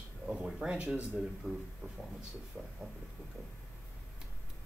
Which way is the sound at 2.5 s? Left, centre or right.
Centre.